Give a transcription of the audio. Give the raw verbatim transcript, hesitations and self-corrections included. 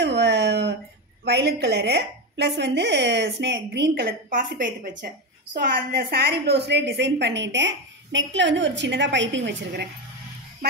Violet colour plus வந்து ஸ்னே green colour பாசிப்பயித்து பச்சை. So அந்த சாரீ ப்ளவுஸ்லேயே டிசைன் பண்ணிட்டேன். நெக்கில் வந்து ஒரு சின்னதாக பைப்பிங் வச்சுருக்கிறேன்.